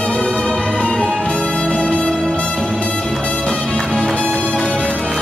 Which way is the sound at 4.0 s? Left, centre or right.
Left.